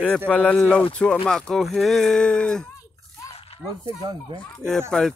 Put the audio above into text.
Apple an lo cuahmah ko hi. Apple.